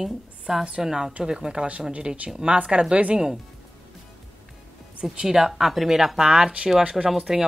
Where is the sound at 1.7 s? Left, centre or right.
Right.